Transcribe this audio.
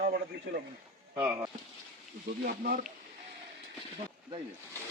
যদি আপনার।